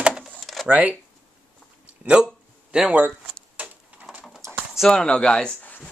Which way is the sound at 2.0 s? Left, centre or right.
Right.